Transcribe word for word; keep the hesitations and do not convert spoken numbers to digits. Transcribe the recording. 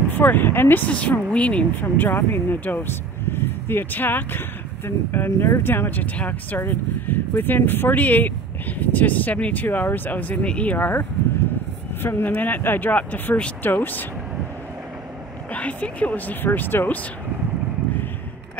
For, and this is from weaning, from dropping the dose. The attack, the uh, nerve damage attack started within forty-eight to seventy-two hours. I was in the E R from the minute I dropped the first dose. I think it was the first dose.